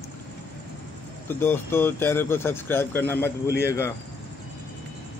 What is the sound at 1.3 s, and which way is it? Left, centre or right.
Speech, centre.